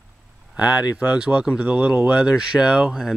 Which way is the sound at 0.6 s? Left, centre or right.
Right.